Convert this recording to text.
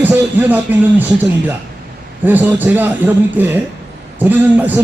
일어나고 있는 실정입니다. 그래서 제가 여러분께 드리는 말씀.